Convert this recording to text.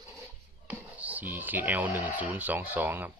CKL 1022ครับ